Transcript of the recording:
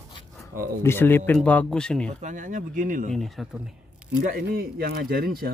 Oh, diselipin bagus ini ya. Pertanyaannya begini loh. Ini satu nih. Enggak, ini yang ngajarin siapa?